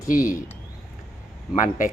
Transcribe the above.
ที่ มันไป